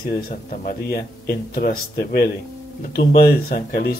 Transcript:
De Santa María en Trastevere. La tumba de San Calixto.